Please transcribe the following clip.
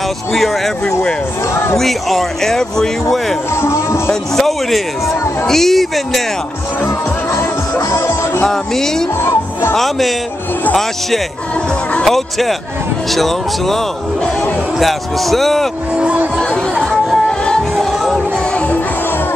House. We are everywhere. We are everywhere. And so it is, even now. Amen. Amen. Ashe. Hotep. Shalom, shalom. That's what's up.